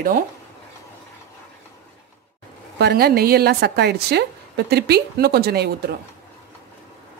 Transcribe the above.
பாருங்கள், நெய்யெல்லாம் சக்காயிடுச்சு. இப்போ திருப்பி இன்னும் கொஞ்சம் நெய் ஊற்றுறோம்.